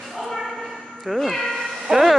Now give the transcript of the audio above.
Good. Good.